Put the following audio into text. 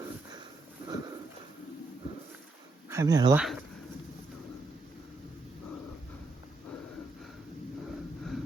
หายไปไหนแล้ววะ